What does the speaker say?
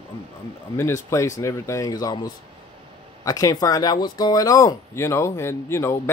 I'm in this place and everything is almost, I can't find out what's going on, you know, and, you know,